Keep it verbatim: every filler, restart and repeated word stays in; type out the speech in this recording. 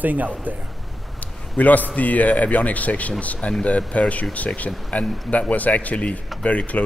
Thing out there? We lost the uh, avionics sections and the parachute section, and that was actually very close.